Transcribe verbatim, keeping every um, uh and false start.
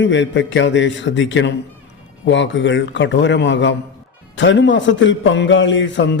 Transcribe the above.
മുറിവേൽപ്പിക്കാതെ ശ്രദ്ധിക്കണം. വാക്കുകൾ കഠോരമാകാം. ധനുമാസത്തിൽ പങ്കാളി.